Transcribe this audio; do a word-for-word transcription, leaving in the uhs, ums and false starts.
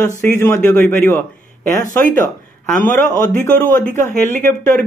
Seize ମଧ୍ୟ କରିପାରିବ। ଏହା ସହିତ ଆମର ଅଧିକରୁ ଅଧିକ ହେଲିକପ୍ଟର।